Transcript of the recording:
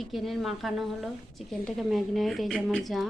চিকেনের মাখানো হলো, চিকেনটাকে ম্যারিনেট, এই যে আমার যা।